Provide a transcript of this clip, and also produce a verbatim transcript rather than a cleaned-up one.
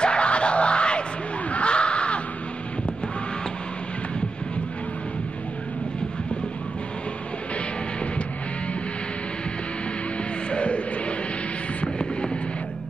Turn on the lights! Ah!